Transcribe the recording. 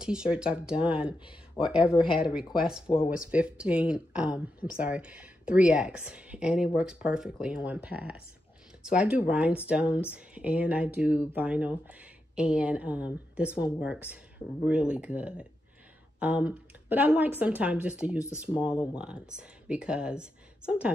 T-shirts I've done or ever had a request for was 3X, and it works perfectly in one pass. So I do rhinestones and I do vinyl, and this one works really good. But I like sometimes just to use the smaller ones because sometimes